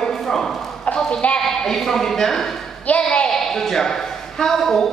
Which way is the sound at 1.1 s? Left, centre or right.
Left.